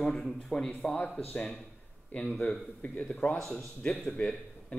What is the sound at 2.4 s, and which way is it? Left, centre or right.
A man's voice, left.